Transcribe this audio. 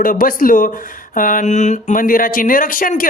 बसलो, मंदिराचे निरीक्षण केलं.